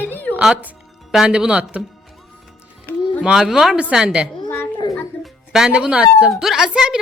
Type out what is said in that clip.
At. Ben de bunu attım. Mavi var mı sende? Var. Attım. Ben de bunu attım. Dur Asel.